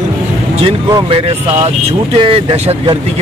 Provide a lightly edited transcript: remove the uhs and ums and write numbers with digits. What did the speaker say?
जिनको मेरे साथ झूठे दहशतगर्दी के।